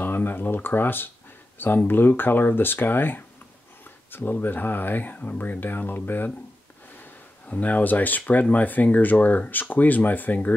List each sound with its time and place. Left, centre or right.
0.0 s speech: left
7.4 s speech: left